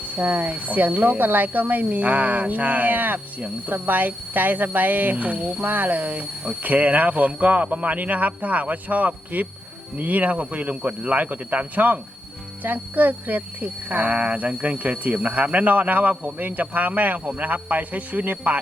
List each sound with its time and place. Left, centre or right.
0.2 s speech: right
14.3 s speech: right